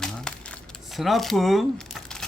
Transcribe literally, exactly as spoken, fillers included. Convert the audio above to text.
스나프.